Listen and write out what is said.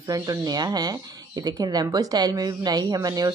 Different और नया है। ये देखें, रैम्बो स्टाइल में भी बनाई है मैंने और।